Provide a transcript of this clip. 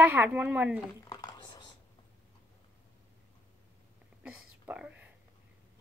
I had one when... This is barf.